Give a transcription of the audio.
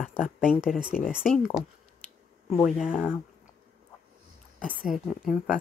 Gastas 20 recibe 5. Voy a hacer énfasis.